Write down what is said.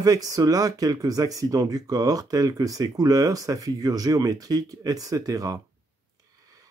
Avec cela quelques accidents du corps, tels que ses couleurs, sa figure géométrique, etc.